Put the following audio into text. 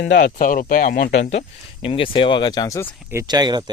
10,000 ರೂಪಾಯಿ ಅಮೌಂಟ್ ಅಂತೂ ನಿಮಗೆ ಸೇವ್ ಆಗೋ ಚಾನ್ಸಸ್ ಹೆಚ್ಚಾಗಿರುತ್ತೆ.